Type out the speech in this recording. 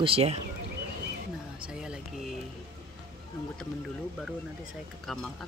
Bagus ya. Nah, saya lagi nunggu temen dulu, baru nanti saya ke Kamang.